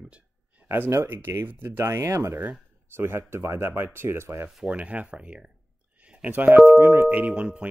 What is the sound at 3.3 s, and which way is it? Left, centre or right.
Speech, right.